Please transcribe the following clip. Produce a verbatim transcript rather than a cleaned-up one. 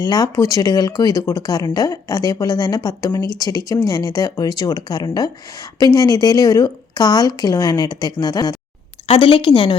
എല്ലാ പൂച്ചെടികൾക്കും ഇത് കൊടുക്കാറുണ്ട്. അതേപോലെ തന്നെ പത്ത് മണി ചെടിക്കും ഞാനിത് ഒഴിച്ചു കൊടുക്കാറുണ്ട്. അപ്പം ഞാൻ ഇതിലെ ഒരു കാൽ കിലോയാണ് എടുത്തേക്കുന്നത്. അതിലേക്ക് ഞാൻ.